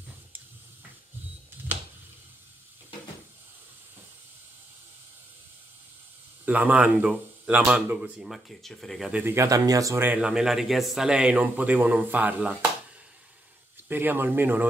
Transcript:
La mando così, ma che ce frega, dedicata a mia sorella, me l'ha richiesta lei, non potevo non farla. Speriamo almeno non